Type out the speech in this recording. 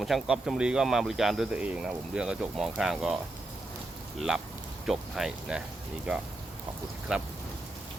ช่างก๊อฟชลบุรีก็มาบริการด้วยตัวเองนะผมเรื่องกระจกมองข้างก็ รับจบให้นะ นี่ก็ขอบคุณครับ